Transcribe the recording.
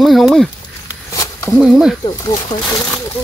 มือ ออกมือ ออกมือ ออกมือ เจ้าบวกคอยไป